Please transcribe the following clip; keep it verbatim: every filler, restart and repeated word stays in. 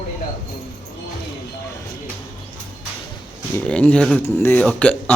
ఏం జరుగుతుంది? ఓకే.